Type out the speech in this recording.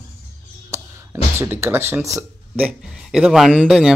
ചെടി കളക്ഷൻസ്. ദേ ഇത് പണ്ട് ഞാൻ.